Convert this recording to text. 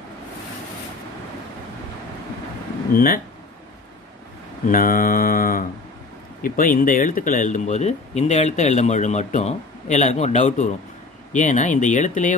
ந, நா. இப்போ இந்த எழுத்துக்களை எழுதும்போது இந்த எழுத்தை எழுதும்போது மட்டும் எல்லாருக்கும் ஒரு டவுட் வரும். ஏன்னா இந்த எழுத்துலேயே